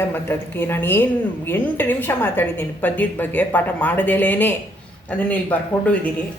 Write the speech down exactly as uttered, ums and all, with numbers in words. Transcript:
ಮತ್ತು ಅದಕ್ಕೆ ನಾನು ಏನು ಎಂಟು ನಿಮಿಷ ಮಾತಾಡಿದ್ದೀನಿ ಪದ್ಯದ ಬಗ್ಗೆ, ಪಾಠ ಮಾಡದೇಲೇ ಅದನ್ನು ಇಲ್ಲಿ ಬರ್ಕೊಂಡು ಇದ್ದೀನಿ.